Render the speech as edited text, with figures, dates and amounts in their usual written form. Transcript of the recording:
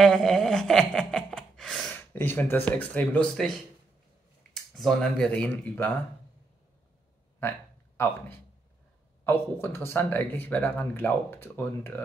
Ich finde das extrem lustig. Sondern wir reden über... Nein, auch nicht. Auch hochinteressant eigentlich, wer daran glaubt und